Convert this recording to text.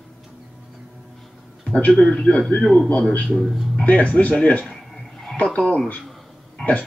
А что ты хочешь делать? Видео выкладывать, что ли? Ты, слышь, Олежка? Потом уже.